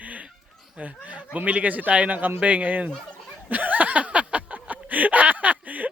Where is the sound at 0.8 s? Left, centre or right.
Right.